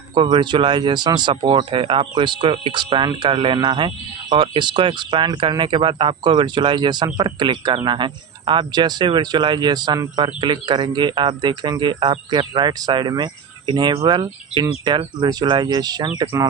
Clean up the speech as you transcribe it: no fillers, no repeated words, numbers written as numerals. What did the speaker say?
आपको virtualisation support है, आपको इसको एक्सपेंड कर लेना है और इसको एक्सपेंड करने के बाद आपको वर्चुअलाइजेशन पर क्लिक करना है। आप जैसे वर्चुअलाइजेशन पर क्लिक करेंगे, आप देखेंगे आपके राइट साइड में enable Intel virtualisation technology.